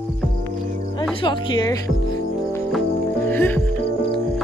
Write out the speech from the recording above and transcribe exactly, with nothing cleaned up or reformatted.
I'll just walk here.